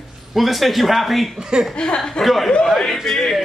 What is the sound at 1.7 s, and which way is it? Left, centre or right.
Speech, left.